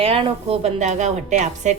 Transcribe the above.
ಪ್ರಯಾಣಕ್ಕೆ ಹೋಗಿ ಬಂದಾಗ ಹೊಟ್ಟೆ ಅಪ್ಸೆಟ್.